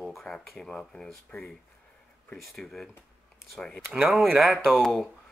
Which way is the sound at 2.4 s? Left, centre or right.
Centre.